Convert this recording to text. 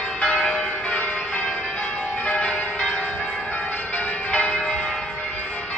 (no speech)